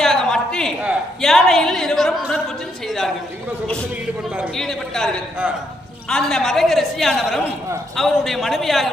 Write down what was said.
மாற்றி யானையில் இருவரும் புனர்பூஜம் செய்தார்கள். இன்ப சுகத்தில் ஈடுபட்டார்கள். அந்த மதங்க ரிஷியானவரும் அவருடைய மனைவியாக.